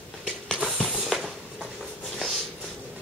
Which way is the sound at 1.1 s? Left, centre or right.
Centre.